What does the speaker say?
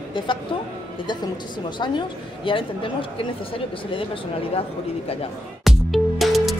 De facto desde hace muchísimos años y ahora entendemos que es necesario que se le dé personalidad jurídica ya.